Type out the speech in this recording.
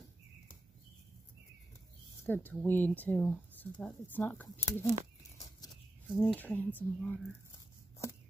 It's good to weed too, so that it's not competing for nutrients and water.